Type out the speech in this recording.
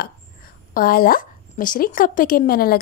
ඔයාලා මෙෂරින් කප් එකෙන් මැනලා.